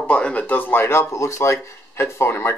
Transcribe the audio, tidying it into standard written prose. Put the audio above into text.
Button that does light up, it looks like. Headphone and